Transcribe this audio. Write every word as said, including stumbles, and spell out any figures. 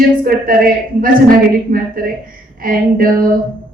ಕೊಡ್ತಾರೆ, ತುಂಬಾ ಚೆನ್ನಾಗಿ ಎಡಿಟ್ ಮಾಡ್ತಾರೆ. ಅಂಡ್.